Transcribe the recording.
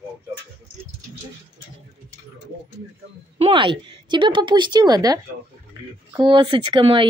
Май, тебя попустила, да? Косочка моя.